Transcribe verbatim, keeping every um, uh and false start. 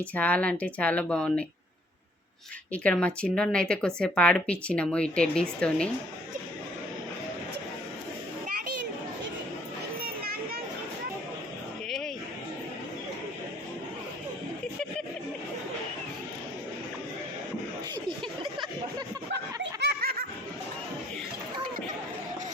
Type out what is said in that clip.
చాలా అంటే చాలా బాగున్నాయి. ఇక్కడ మా చిన్నోడిని అయితే కొద్దిసేపు ఆడిపించినాము ఈ టెడ్డీస్తోని.